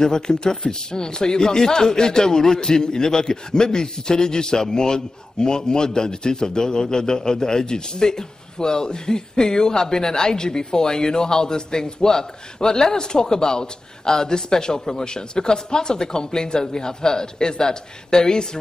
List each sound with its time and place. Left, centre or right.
0.0 s a man's voice: left